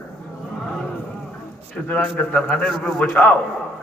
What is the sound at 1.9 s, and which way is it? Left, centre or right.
A man's voice, centre.